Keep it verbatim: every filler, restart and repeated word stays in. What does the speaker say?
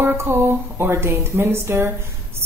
Oracle, ordained minister.